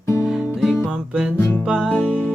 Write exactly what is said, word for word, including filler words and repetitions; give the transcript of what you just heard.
ในความเป็นไป